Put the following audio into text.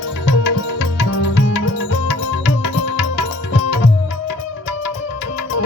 (no speech)